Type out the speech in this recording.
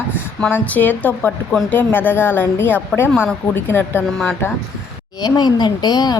మనం చేత్తో పట్టుకుంటే మెదగాలండి, అప్పుడే మనకు ఉడికినట్టు అనమాట. ఏమైందంటే.